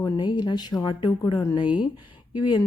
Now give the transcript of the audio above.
ఉన్నాయి. ఇలా షార్ట్ కూడా ఉన్నాయి. ఇవి.